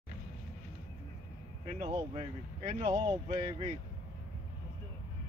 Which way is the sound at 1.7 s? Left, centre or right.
Centre.